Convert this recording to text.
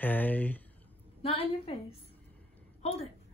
Hey. Not in your face. Hold it.